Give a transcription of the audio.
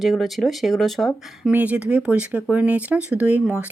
যেগুলো ছিল সেগুলো সব মেজে ধুয়ে পরিষ্কার করে নিয়েছিলাম। শুধু এই মশলা।